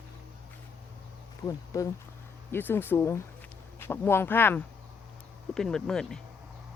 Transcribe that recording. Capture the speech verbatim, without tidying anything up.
พุ่นเปิง อยู่สูงสูงๆบักม่วงพาม คือเป็นมืดๆนี่